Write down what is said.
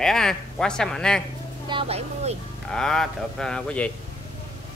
Ha, quá xa mạnh ha. Cao 70. Đó, được quý vị.